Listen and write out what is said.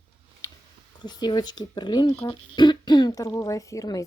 Кросівочки Перлінка торгової фірми.